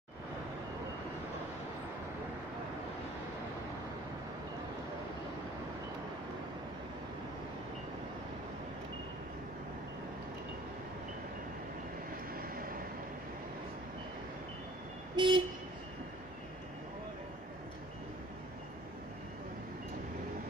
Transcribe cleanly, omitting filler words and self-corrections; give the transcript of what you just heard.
(no speech)